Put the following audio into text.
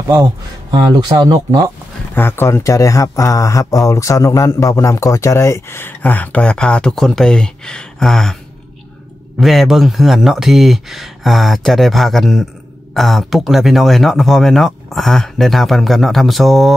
ເອົາລູກສາວນົກເນາະ. ກ່ອນຈະໄດ້ຮັບເອົາລູກສາວນົກນັ້ນ ບ່າວບຸນນຳກໍຈະໄດ້ໄປພາທຸກຄົນໄປແວ່ເບິ່ງເຮືອນເນາະ ທີ່ຈະໄດ້ພາກັນປຸກແຫຼະພີ່ນ້ອງເອີຍເນາະ ພໍ່ແມ່ເນາະ. ເດີນທາງໄປນຳກັນເນາະທ່ານຜູ້ຊົ